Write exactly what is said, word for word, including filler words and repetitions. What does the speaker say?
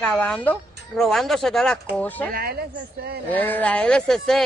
Acabando, robándose todas las cosas. De la L C C. De la L C C.